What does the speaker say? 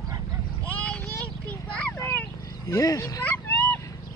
Yeah.